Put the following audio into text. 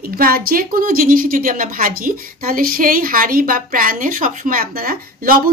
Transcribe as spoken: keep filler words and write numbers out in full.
বা যে কোনো জিনিসই যদি আমরা ভাজি, তাহলে সেই হাঁড়ি বা প্যানে সবসময় আপনারা লবণ।